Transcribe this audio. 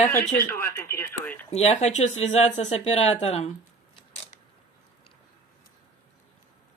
Скажите, что вас интересует. Я хочу связаться с оператором.